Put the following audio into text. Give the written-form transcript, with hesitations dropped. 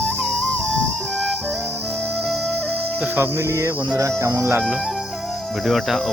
তো সব মিলিয়ে বন্ধুরা কেমন লাগলো ভিডিওটা?